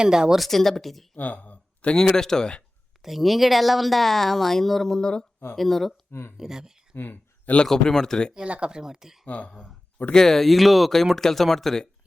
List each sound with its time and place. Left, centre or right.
0.0 s speech: centre
0.3 s speech: centre
1.1 s a sound: left
2.0 s speech: centre
3.0 s speech: centre
6.1 s speech: left
6.3 s speech: centre
6.9 s a sound: left
7.7 s speech: centre
8.4 s speech: right
9.2 s speech: left
10.1 s speech: centre